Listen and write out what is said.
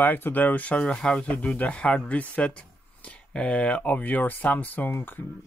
Back today I will show you how to do the hard reset of your Samsung.